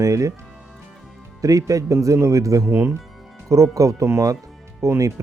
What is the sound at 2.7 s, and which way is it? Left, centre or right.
Speech, right.